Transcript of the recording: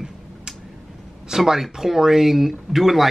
Somebody pouring, doing